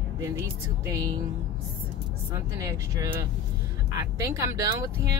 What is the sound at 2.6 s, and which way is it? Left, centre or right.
Speech, centre.